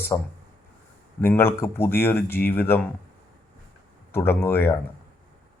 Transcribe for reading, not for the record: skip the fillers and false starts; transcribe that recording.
നിങ്ങൾക്ക് പുതിയൊരു ജീവിതം തുടങ്ങുകയാണ്.